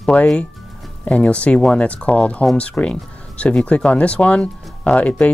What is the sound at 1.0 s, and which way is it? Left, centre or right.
Speech, left.